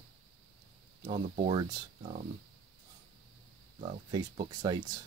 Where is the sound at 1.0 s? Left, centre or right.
Right.